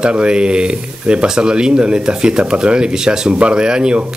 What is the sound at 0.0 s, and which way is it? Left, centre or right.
Speech, centre.